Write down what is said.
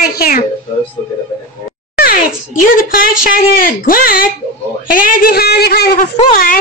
Him. You're the part of good, and I did have it before.